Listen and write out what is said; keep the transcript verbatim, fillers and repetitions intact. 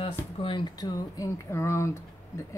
Just going to ink around the